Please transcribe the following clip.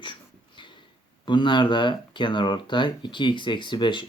Bunlar da kenar ortay. 2x eksi 5.